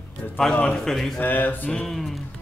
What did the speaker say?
Faz uma diferença. É, eu sei.